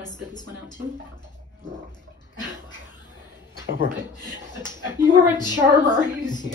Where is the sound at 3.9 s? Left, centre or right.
Centre.